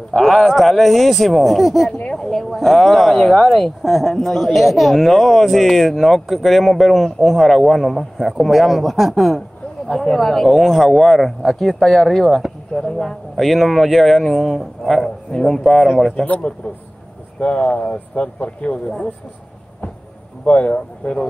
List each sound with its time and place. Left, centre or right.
0.2 s speech: centre
16.3 s speech: left
20.4 s speech: left